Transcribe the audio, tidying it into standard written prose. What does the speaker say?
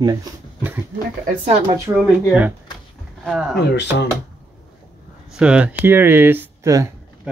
It's not much room in here. Yeah. There's some. So here is the.